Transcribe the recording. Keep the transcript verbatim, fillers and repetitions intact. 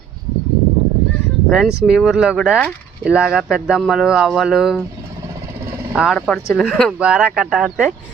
Friends, మీ ఊర్లో కూడా ఇలాగా పెద్దమ్మలు, అవ్వలు, ఆడపడుచులు బారా కట్ట ఆడితే.